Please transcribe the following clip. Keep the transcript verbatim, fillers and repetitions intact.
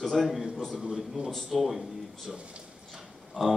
Предсказаниями, просто говорить, ну вот сто и все.